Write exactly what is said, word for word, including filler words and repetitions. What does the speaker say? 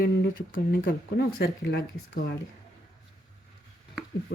రెండు చుక్కల్ని కలుపుకొని ఒక సర్కిల్ లాగా గీసుకోవాలి. ఇప్పుడు.